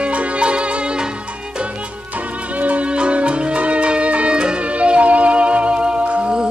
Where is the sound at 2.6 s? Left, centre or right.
Right.